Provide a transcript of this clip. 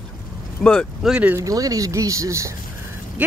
But look at this. Look at these geeses.